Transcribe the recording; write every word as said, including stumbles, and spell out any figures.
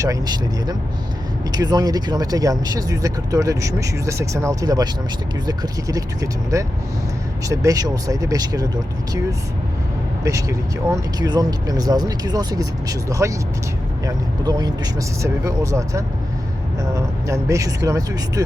Inişle diyelim. iki yüz on yedi kilometre gelmişiz. yüzde kırk dörde düşmüş. yüzde seksen altı ile başlamıştık. yüzde kırk ikilik tüketimde işte beş olsaydı beş kere dört iki yüz, beş kere iki on, iki yüz on gitmemiz lazım. iki yüz on sekiz gitmişiz. Daha iyi gittik. Yani bu da on yedi düşmesi sebebi o zaten. Ee, yani beş yüz kilometre üstü.